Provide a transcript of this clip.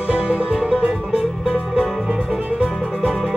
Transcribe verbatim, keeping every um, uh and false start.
(no speech)